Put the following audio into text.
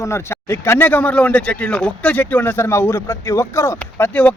ఉన్నారు. ఈ కన్యాకుమారిలో ఉండే జట్టీలో ఒక్క జట్టి ఉన్నా సరే మా ఊరు ప్రతి ఒక్కరు.